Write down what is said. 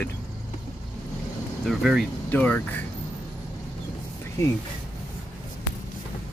They're very dark pink.